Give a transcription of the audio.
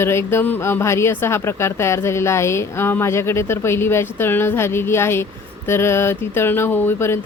तर एकदम भारी असा हा प्रकार तयार झालेला आहे. माझ्याकडे तर पहिली बॅच तळणं झालेली आहे, तर ती तळणं होईपर्यंत.